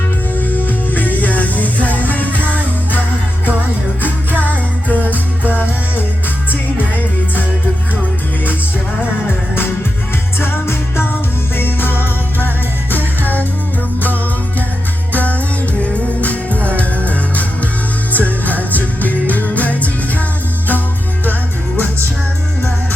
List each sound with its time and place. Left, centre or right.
0.3 s music: left
4.0 s music: left
10.4 s music: left
15.1 s music: left